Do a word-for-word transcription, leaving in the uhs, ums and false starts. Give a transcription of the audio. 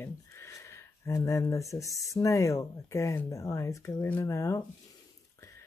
And then there's a snail. Again, the eyes go in and out.